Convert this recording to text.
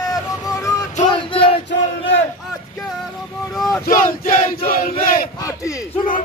অবরোধ চলছে চলবে, আজকের অবরোধ চলছে চলবে। আটি।